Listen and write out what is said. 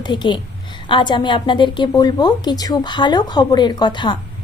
থেকে। আজ আমি আপনাদেরকে বলবো কিছু ভালো খবরের কথা।